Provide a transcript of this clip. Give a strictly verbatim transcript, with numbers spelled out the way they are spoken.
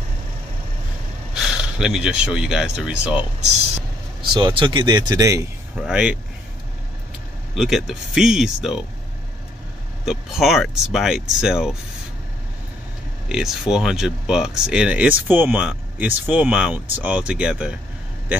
Let me just show you guys the results. So I took it there today, right? Look at the fees though. The parts by itself is four hundred bucks, and it's four mount, it's four mounts altogether. They